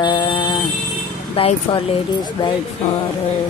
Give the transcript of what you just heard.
Bike for ladies, bike for.